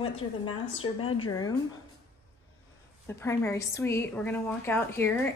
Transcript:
Went through the master bedroom, the primary suite. We're gonna walk out here.